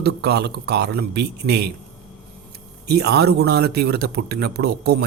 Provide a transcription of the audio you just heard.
దుఃఖాలకు కారణం బినే. ఈ ఆరు గుణాల తీవ్రత పుట్టినప్పుడు ఒక్కో.